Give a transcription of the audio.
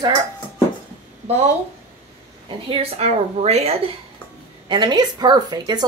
Our bowl, and here's our bread. And I mean, it's perfect. It's a